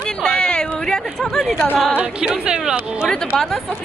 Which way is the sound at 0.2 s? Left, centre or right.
Centre.